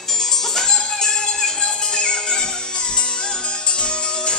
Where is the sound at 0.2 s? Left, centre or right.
Centre.